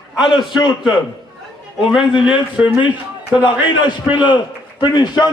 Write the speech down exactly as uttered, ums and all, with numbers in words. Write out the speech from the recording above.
Alles Gute. Und wenn Sie jetzt für mich die Arena spielen, bin ich ganz.